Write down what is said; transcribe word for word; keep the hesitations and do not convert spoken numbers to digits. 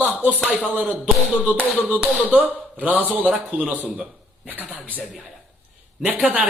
O sayfaları doldurdu, doldurdu, doldurdu. Razı olarak kuluna sundu. Ne kadar güzel bir hayat. Ne kadar